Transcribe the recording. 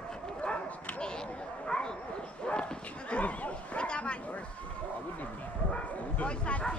Mitä vaan? Pois.